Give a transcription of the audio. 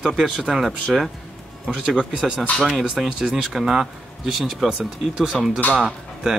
To pierwszy, ten lepszy. Możecie go wpisać na stronie i dostaniecie zniżkę na 10%. I tu są dwa te.